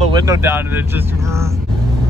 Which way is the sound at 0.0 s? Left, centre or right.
Centre.